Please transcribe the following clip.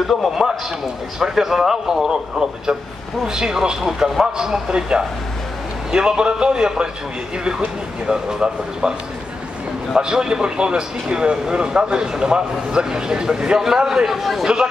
Відомо, максимум експертиза на алкоголь робиться у всіх розкрутках, максимум 3 дня. І лабораторія працює, і виходні дні на наркодиспансері. А сьогодні пройшло вже скільки, ви розказуєте, що нема заключної експертизи. Я впевнений, що за